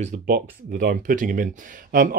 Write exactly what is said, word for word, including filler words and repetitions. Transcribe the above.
Is the box that I'm putting them in. Um,